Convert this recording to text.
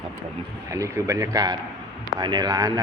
ครับผม อันนี้คือบรรยากาศภายในร้านนะ